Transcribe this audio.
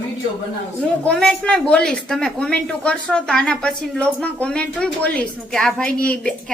હું કોમેન્ટમાં બોલીશ, તમે કોમેન્ટો કરશો તો આના પછી બ્લોગમાં કોમેન્ટો બોલીશ હું કે આ ભાઈની કે.